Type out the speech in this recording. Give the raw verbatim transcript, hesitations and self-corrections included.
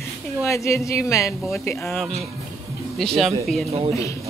You want to change your mind about the um the champagne. Come with it.